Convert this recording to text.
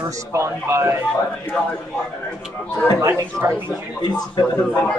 Were spawned by lightning striking you.